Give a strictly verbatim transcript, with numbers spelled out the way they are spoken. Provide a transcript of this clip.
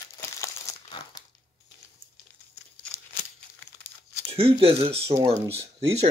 Two Desert Storms. These are